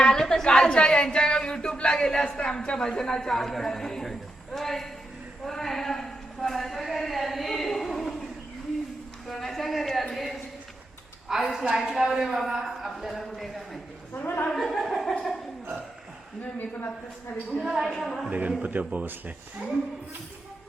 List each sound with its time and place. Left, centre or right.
0.0 s a woman's voice: centre
9.2 s a man's voice: centre
14.1 s a woman's voice: left
14.4 s a man's voice: centre
16.4 s a woman's voice: left
17.6 s a woman's voice: centre
18.3 s speech: right